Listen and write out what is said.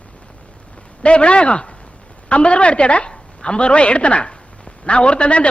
டேய் விநாயகம், 50 ரூபாய் எடுத்தேடா. 50 ரூபாய் எடுத்தனா? நான் ஒருத்தன் தான் இந்த.